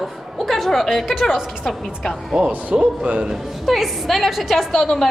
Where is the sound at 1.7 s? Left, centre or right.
Centre.